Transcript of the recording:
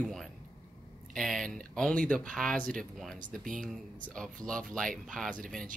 And only the positive ones, the beings of love, light, and positive energy.